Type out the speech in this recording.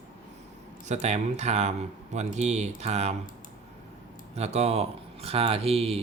Stamp time วันที่ time แล้วก็ค่าที่